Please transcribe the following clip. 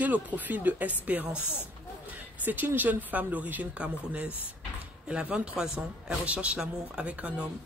J'ai le profil de Espérance. C'est une jeune femme d'origine camerounaise. Elle a 23 ans, elle recherche l'amour avec un homme.